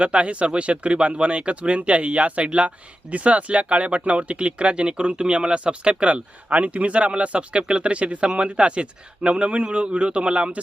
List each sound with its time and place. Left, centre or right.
0.0 s speech: right